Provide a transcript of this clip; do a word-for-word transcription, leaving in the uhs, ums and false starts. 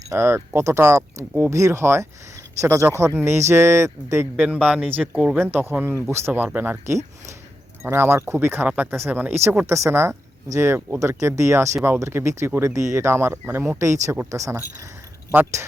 কতটা গভীর হয় সেটা যখন নিজে দেখবেন বা নিজে করবেন তখন বুঝতে পারবেন আর কি। মানে আমার খুবই খারাপ লাগতেছে, মানে ইচ্ছে করতেছে না যে ওদেরকে দিয়ে আসি বা ওদেরকে বিক্রি করে দিই, এটা আমার মানে মোটেই ইচ্ছে করতেছে না। বাট।